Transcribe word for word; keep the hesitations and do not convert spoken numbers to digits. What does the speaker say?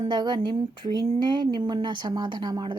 ಅಂದಾಗ ನಿಮ್ಮ ಟ್ವಿನ್ನೇ ನಿಮ್ಮನ್ನು ಸಮಾಧಾನ ಮಾಡಿದ್ರೆ.